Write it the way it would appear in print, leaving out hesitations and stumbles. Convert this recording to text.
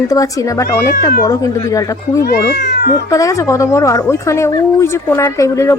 শুনতে পাচ্ছি না, বাট অনেকটা বড় কিন্তু বিড়ালটা, খুবই বড়। মুখটা দেখেছো কত বড়। আর ওইখানে ওই যে কোনার টেবিলের।